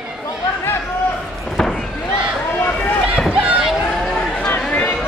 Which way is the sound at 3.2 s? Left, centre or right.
Centre.